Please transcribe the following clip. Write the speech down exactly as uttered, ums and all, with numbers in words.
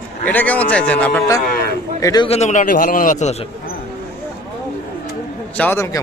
এটা কেমন চাইছেন আপনারটা? এটাও কিন্তু মোটামুটি ভালো মানের বাচ্চা দর্শক। চাওয়া দাম কেমন?